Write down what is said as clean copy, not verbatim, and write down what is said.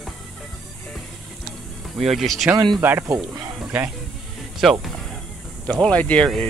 We are just chilling by the pool, okay? So, the whole idea